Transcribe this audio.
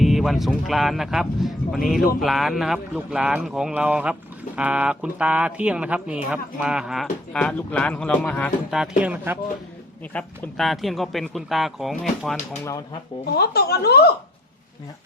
วันสงกรานต์นะครับ วันนี้ลูกหลานนะครับ ลูกหลานของเราครับ คุณตาเที่ยงนะครับนี่ครับมาหาลูกหลานของเรามาหาคุณตาเที่ยงนะครับ นี่ครับคุณตาเที่ยงก็เป็นคุณตาของแม่ควานของเรานะครับผม โอ้ตกแล้วลูก เนี่ย